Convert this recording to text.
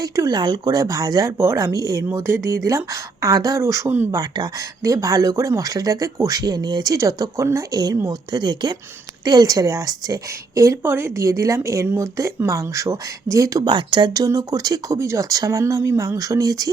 একটু লাল করে ভাজার পর আমি এর মধ্যে দিয়ে দিলাম আদা রসুন বাটা, দিয়ে ভালো করে মশলাটাকে কষিয়ে নিয়েছি যতক্ষণ না এর মধ্যে থেকে তেল ছেড়ে আসছে। এরপরে দিয়ে দিলাম এর মধ্যে মাংস। যেহেতু বাচ্চার জন্য করছি, খুবই যৎসামান্য আমি মাংস নিয়েছি।